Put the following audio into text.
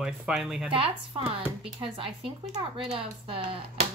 I finally had That's fun because I think we got rid of the